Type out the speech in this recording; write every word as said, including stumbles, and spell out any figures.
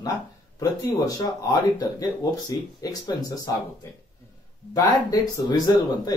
ಪ್ರತಿ ವರ್ಷ ಆಡಿಟರ್ಗೆ ಒಪ್ಸಿ ಎಕ್ಸ್ಪೆನ್ಸಸ್ ಆಗುತ್ತೆ. ಬ್ಯಾಡ್ ಡೆಟ್ಸ್ ರಿಸರ್ವ್ ಅಂತ.